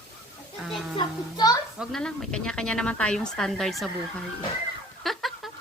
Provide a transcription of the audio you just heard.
Wag na lang, may kanya-kanya naman tayong standard sa buhay eh.